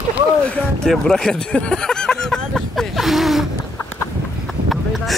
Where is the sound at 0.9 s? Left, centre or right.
Centre.